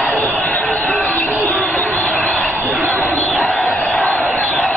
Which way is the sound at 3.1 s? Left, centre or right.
Left.